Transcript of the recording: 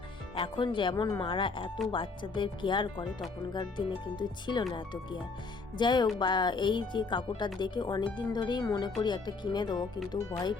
এখন যেমন মারা এত বাচ্চাদের কেয়ার করে, তখনকার দিনে কিন্তু ছিল না এত কেয়ার। যাই হোক, বা এই যে কাকুটার দেখে অনেক দিন ধরেই মনে করি একটা কিনে দেবো, কিন্তু ভয়ে।